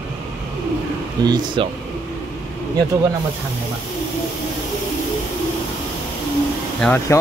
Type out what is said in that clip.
一手，你有坐过那么长的吗？然后。